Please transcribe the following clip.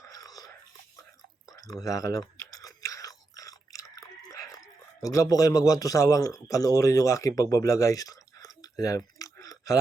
Sa akin lang. Huwag lang po kayo magwanto sawang panoorin yung aking pagbablog, guys. Ayan.